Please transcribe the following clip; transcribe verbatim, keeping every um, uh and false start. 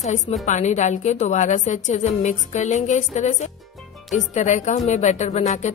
सा इसमें पानी डाल के दोबारा से अच्छे से मिक्स कर लेंगे इस तरह से। इस तरह का हमें बैटर बना के।